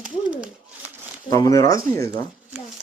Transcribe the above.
Були. Там вони різні є, так? Да? Да.